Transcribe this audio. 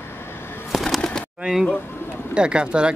این یک کفترک.